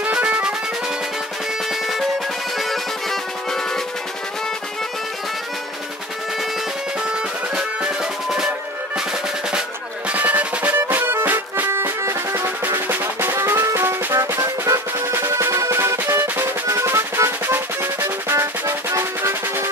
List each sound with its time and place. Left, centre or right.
0.0 s music: centre
1.7 s music: centre
7.0 s music: centre
8.9 s drum: centre
10.0 s drum: right
10.8 s music: right
12.4 s music: right
16.1 s drum: right